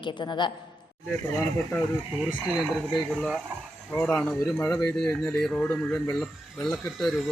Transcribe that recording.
എത്തുന്നത്. പ്രധാനപ്പെട്ട ഒരു ടൂറിസ്റ്റ് കേന്ദ്രത്തിലേക്കുള്ള റോഡാണ്. ഒരു മഴ പെയ്തു കഴിഞ്ഞാൽ ഈ റോഡ് മുഴുവൻ വെള്ളക്കെട്ട്.